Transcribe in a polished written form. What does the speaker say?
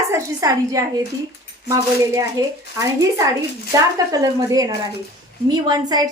अशी साडी जी आहे ती मागवलेली आहे आणि ही साडी डार्क कलरमध्ये येणार आहे. मी वन साइड.